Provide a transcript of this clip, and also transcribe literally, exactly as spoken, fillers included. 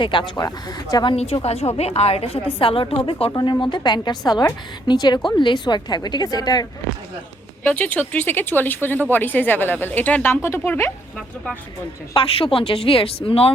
কাজ করা, জামার নিচেও কাজ হবে। আর এটার সাথে সালোয়ারটা হবে কটনের মধ্যে, প্যান্ট কাট সালোয়ার, নিচে এরকম লেস ওয়ার্ক থাকবে, ঠিক আছে? এটার এটা হচ্ছে ছত্রিশ থেকে চুয়াল্লিশ পর্যন্ত body size available. এটার দাম কত পড়বে? মাত্র পাঁচশো পঞ্চাশ। পাঁচশো পঞ্চাশ ভিউয়ার্স।